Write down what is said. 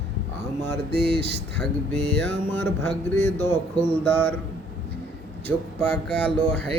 আমার দেশ থাকবে আমার ভাগ্যে দখলদার। চোখ পাকালো।